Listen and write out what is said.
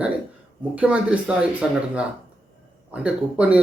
కానీ ముఖ్యమంత్రి స్థాయి సంఘటన అంటే కుప్ప.